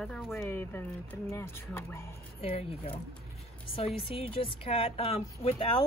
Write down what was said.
Other way than the natural way. There you go. So you see, you just cut with